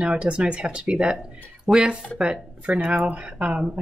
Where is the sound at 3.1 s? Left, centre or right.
Right.